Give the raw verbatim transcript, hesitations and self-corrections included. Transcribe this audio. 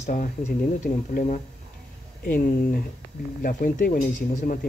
Estaba encendiendo, tenía un problema en la fuente y bueno, hicimos el mantenimiento.